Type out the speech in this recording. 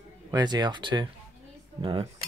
Where's he off to? No.